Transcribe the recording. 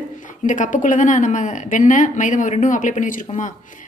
இந்த கப்புக்குள்ளே தான் நம்ம வெண்ணெய் மைதா மாவு ரெண்டும் அப்ளை பண்ணி வச்சுருக்கோமா.